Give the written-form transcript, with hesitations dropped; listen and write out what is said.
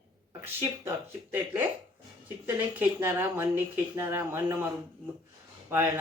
અક્ષિપ્ત, અક્ષિપ્ત એટલે ચિત્તને ખેંચનારા, મનને ખેંચનારા, મન મારું વાળનારા.